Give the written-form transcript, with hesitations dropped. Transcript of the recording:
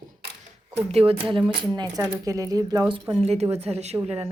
खूप दिवस झालं मशीन नाही चालू केलेली. ब्लाऊज पण लय दिवस झालं शिवलेला.